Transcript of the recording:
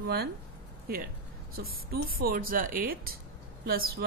1 here. So 2 4s are 8 plus 1.